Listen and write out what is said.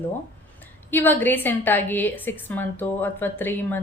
ಇವಾಗ ರೀಸೆಂಟಾಗಿ 6 ಮಂತು ಅಥವಾ 3 ಮಂತ್.